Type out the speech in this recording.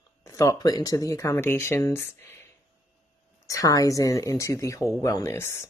The thought put into the accommodations ties in into the whole wellness.